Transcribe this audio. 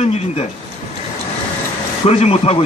일인데 그러지 못하고.